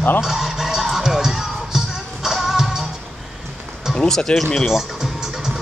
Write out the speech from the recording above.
Áno? Lu sa tiež mýlila.